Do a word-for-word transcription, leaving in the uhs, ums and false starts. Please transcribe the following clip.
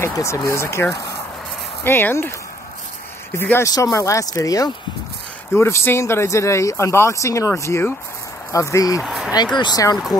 Get some music here. And if you guys saw my last video, you would have seen that I did a unboxing and review of the Anker Soundcore.